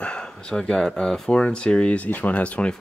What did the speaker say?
So I've got 4 in series, each one has 24.